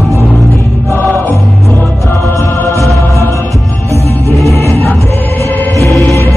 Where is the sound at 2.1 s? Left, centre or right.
Left.